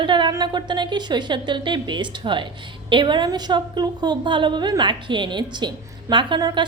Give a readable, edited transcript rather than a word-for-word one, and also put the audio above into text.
রান্না করতে নাকি সরিষার তেলটাই বেস্ট হয়। এবার আমি সবগুলো খুব ভালোভাবে মাখিয়ে নিচ্ছি। মাখানোর কাজ।